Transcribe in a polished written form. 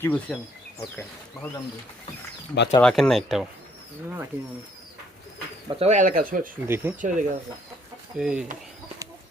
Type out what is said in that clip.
কি বলছি আমি? ওকে। ভালো দাম দিই। বাচ্চা রাখেন না একটাও? না, রাখি না আমি। বাচ্চা ওই এলাকা দেখি। ছেড়ে রেখে আছে। এই।